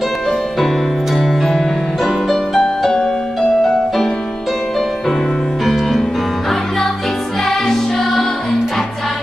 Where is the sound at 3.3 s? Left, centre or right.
Centre.